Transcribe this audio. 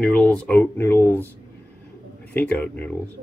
Noodles, oat noodles, I think oat noodles.